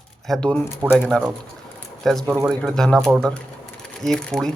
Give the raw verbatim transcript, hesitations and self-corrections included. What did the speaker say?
ह्या दोन पुड्या घेणार आहोत. त्याचबरोबर इकडे धना पावडर एक पुडी.